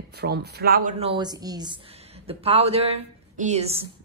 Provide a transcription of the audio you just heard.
From Flower Knows is the powder is.